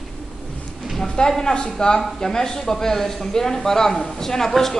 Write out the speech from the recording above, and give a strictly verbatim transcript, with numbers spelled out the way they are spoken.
Με αυτά είπε Ναυσικά και αμέσως οι κοπέλες τον πήρανε παράμερα, σε ένα απόσκιο.